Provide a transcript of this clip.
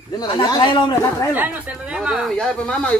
Anda, tráelo, hombre, anda, tráelo. Ya no se lo dé, mamá. Mi llave, pues, mamá.